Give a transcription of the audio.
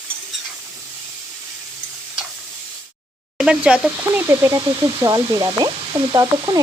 এবার যতক্ষণ এই পেঁপেটা থেকে জল বেরাবে আমি ততক্ষণ।